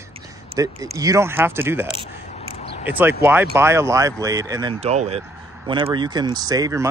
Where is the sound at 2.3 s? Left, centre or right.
Left.